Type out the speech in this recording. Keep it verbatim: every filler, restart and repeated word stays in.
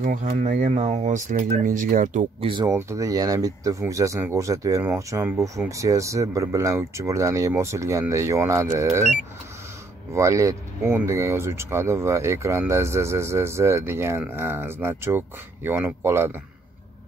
Hammaga. Man hozir sizlarga Mijigar to'qqiz yuz oltida yana bitta funksiyasini ko'rsatib bermoqchiman. Bu funksiyasi bir bilan uch birdaniga bosilganda yonadi. Valet o'n degan yozuv chiqadi va ekranda Z Z Z Z degan значок yonib qoladi.